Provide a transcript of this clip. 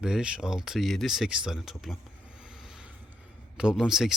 5, 6, 7, 8 tane toplam. Toplam 8.